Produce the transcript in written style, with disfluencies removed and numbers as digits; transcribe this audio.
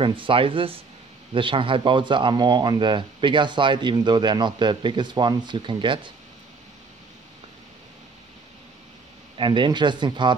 Sizes. The Shanghai Baozi are more on the bigger side, even though they're not the biggest ones you can get. And the interesting part